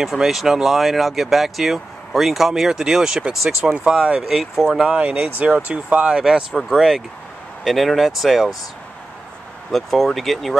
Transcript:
Information online and I'll get back to you. Or you can call me here at the dealership at 615-849-8025. Ask for Greg in Internet Sales. Look forward to getting you.